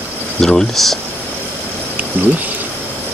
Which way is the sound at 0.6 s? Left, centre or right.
Centre.